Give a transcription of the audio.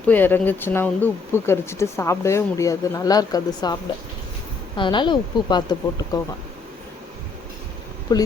உப்பு இறங்குச்சுன்னா வந்து உப்பு கரிச்சிட்டு சாப்பிடவே முடியாது, நல்லா இருக்காது சாப்பிட. அதனால் உப்பு பார்த்து போட்டுக்கோங்க. புளி.